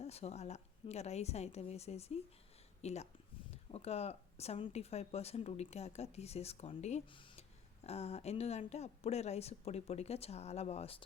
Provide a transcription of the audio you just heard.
So అలా ఇంకా rice అయితే వేసేసి ఇలా ఒక 75% ఉడికాక తీసేసుకోండి. ఎందుకంటే అప్పుడే రైస్ పొడి పొడిగా చాలా బాగా వస్తుంది.